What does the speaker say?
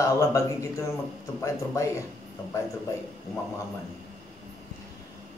Allah bagi kita memang tempat yang terbaik ya. Tempat yang terbaik umat Muhammad ni.